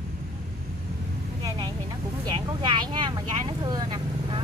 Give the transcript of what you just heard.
Cây này thì nó cũng dạng có gai ha, mà gai nó thưa nè.